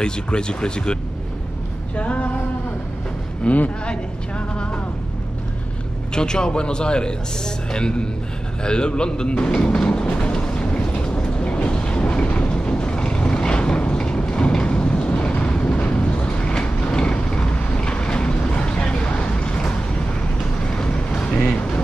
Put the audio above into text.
Crazy, crazy, crazy good. Ciao. Ciao. Ciao, ciao, Buenos Aires. And hello, London.